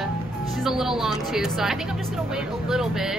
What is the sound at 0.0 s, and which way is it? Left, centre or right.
Music, centre.